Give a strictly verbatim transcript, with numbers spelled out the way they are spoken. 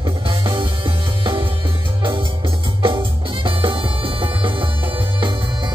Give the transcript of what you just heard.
(no speech)